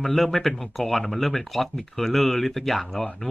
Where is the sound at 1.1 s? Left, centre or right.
Centre.